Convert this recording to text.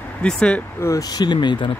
This ise Şili Meydanı.